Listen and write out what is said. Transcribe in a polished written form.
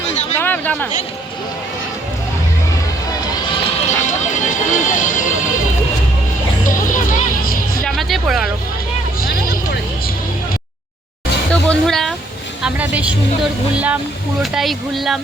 জামা জামা। জামাতেই পড়ে গেল। তো বন্ধুরা, আমরা বেশ সুন্দর ঘুরলাম, পুরোটাই ঘুরলাম।